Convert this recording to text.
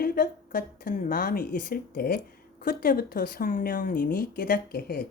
결벽 같은 마음이 있을 때 그때부터 성령님이 깨닫게 해.